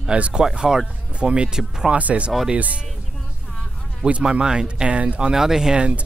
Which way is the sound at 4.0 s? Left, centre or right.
Right.